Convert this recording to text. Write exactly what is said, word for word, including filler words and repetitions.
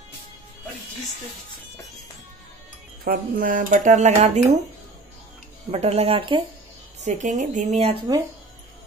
थोड़ा बटर लगा दी हूँ। बटर लगा के सेकेंगे धीमी आंच में।